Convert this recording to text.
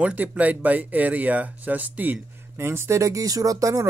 Multiplied by area sa steel. Na instead a giya isorat tano